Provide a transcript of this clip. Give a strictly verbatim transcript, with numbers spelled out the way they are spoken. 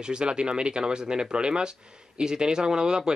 Sois de Latinoamérica no vais a tener problemas. Y si tenéis alguna duda, pues